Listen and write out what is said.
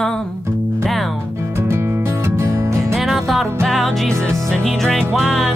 Come down. And then I thought about Jesus and he drank wine.